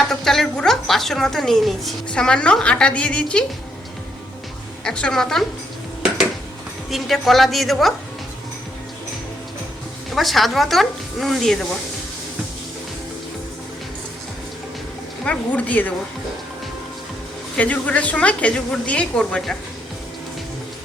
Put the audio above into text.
আতপ চালের গুঁড়ো 500-র মতো নিয়ে নিয়েছি। সামান্য আটা দিয়ে দিয়েছি 100-র মতন। 3টে কলা দিয়ে দেবো। এবার স্বাদ মতন নুন দিয়ে দেবো। এবার গুড় দিয়ে দেবো। খেজুর গুড়ের সময় খেজুর গুড় দিয়েই করবো এটা।